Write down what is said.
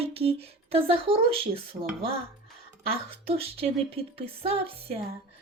Та за хороші слова. А хто ще не підписався,